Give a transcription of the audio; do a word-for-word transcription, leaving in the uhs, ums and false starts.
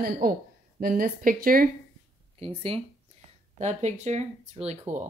And then, oh, then this picture, can you see that picture? It's really cool.